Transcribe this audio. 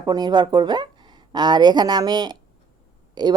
উপর নির্ভর করবে। আর এখানে আমি।